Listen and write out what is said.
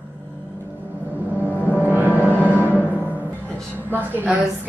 Moff Gideon. I was